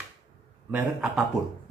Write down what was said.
Merek apapun.